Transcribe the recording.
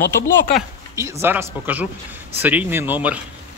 Мотоблока і зараз покажу серійний номер.